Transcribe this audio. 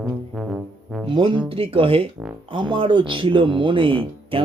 মন্ত্রী কহে, আমারও ছিল মনে।